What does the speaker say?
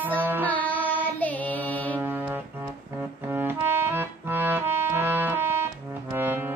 समाले।